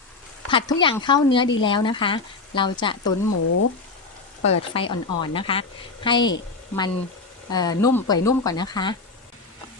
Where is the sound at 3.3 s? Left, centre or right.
Left.